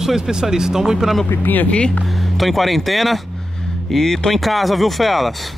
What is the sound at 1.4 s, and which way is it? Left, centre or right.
Speech, left.